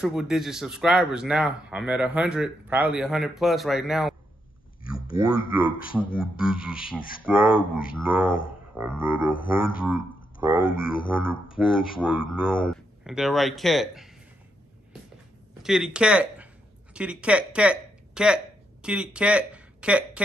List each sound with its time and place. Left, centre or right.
0.0 s speech: centre
5.0 s speech: left
6.3 s speech: centre
6.8 s speech: left
8.8 s a sound: centre
9.8 s speech: centre
10.6 s speech: left
11.5 s speech: centre
12.4 s speech: left
13.0 s speech: centre
15.6 s speech: centre